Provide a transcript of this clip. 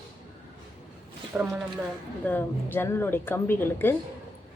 அப்புறமா நம்ம இந்த ஜன்னலுடைய கம்பிகளுக்கு.